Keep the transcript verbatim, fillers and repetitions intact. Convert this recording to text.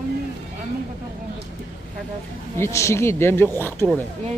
이 칡이 냄새가 확 들어오네. 예.